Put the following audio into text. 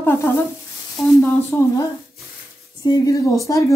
Kapatalım. Ondan sonra sevgili dostlar.